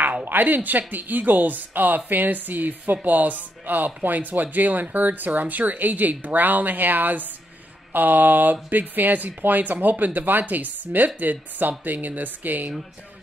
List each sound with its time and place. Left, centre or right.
0.2 s speech: right